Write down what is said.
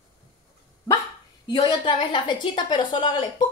Va. Y hoy otra vez la flechita, pero solo hágale.